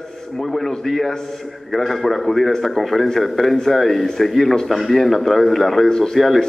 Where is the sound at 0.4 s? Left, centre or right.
Centre.